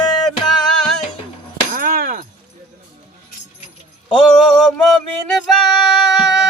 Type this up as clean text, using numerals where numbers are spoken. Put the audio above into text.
নাই। ও মমিন।